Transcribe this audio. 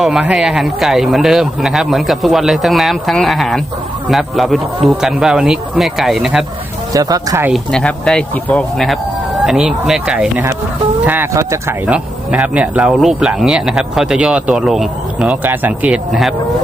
มาให้อาหารไก่เหมือนเดิมนะครับ เหมือนกับทุกวันเลยทั้งน้ำทั้งอาหารนะครับ เราไปดูกันว่าวันนี้แม่ไก่นะครับ จะฟักไข่นะครับ ได้กี่ฟองนะครับ อันนี้แม่ไก่นะครับ ถ้าเขาจะไข่เนาะนะครับ เนี่ยเรารูปหลังเนี่ยนะครับเขาจะย่อตัวลงเนาะการสังเกตนะครับ